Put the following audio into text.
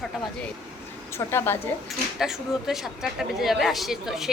6টা বাজে, 6টা বাজে। শ্যুটটা শুরু হতে 7টা 8টা বেজে যাবে। আর সে।